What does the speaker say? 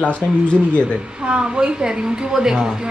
Last time use ही नहीं किए थे। हाँ वही कह रही हूँ कि वो देख लेती हूँ।